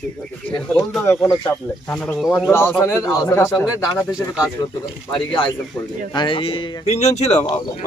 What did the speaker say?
কোনো চাপ নেই। আহসানের সঙ্গে ডান হাত হিসেবে কাজ করতো, বাড়ি গিয়ে আইএসএফ করবে। তিনজন ছিল।